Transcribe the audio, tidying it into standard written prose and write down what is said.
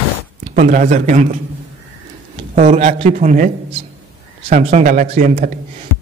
15,000 के अंदर। और आखिरी फ़ोन है सैमसंग गैलेक्सी M30।